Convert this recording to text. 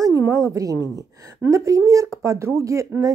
Немало времени. Например, к подруге на